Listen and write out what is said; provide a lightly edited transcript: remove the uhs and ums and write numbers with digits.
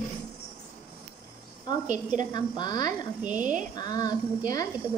Okey, teacher dah tampal. Okey, kemudian kita